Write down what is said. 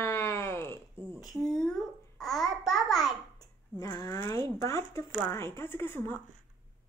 Two a bubble. Nine butterfly。到这个什么？